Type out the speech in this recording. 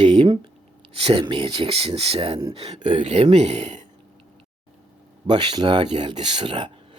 Sevmeyeceksin sen, öyle mi? Başlığa geldi sıra.